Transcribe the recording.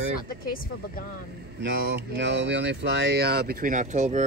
Not the case for Bagan. No, no, we only fly between October.